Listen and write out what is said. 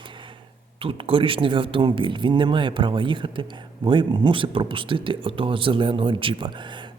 Тут коричневий автомобіль, він не має права їхати, ми мусить пропустити отого зеленого джипа.